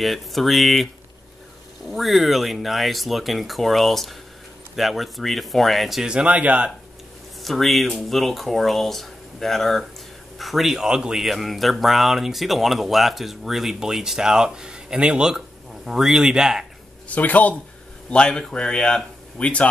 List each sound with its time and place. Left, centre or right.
0.0 s speech: centre
1.9 s speech: centre; by 6.7 s right
7.4 s speech: centre
17.1 s speech: left